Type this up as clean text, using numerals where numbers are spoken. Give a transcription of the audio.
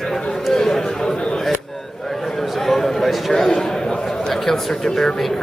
And I heard there was a vote on vice chair. Councillor De Baeremaeker.